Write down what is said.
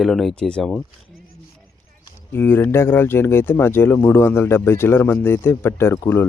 చేలోనే ఇచ్చేసాము. ఈ 2 ఎకరాల చేనుకి అయితే మా చేలో 370 చిల్లర మంది అయితే పట్టారు కూలోళ్ళు.